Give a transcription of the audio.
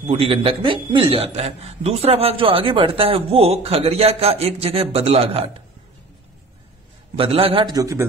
बूढ़ी गंडक में मिल जाता है। दूसरा भाग जो आगे बढ़ता है वो खगड़िया का एक जगह बदला घाट, बदला घाट जो कि